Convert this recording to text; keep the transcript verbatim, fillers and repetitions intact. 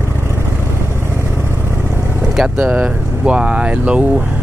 Got the Y low.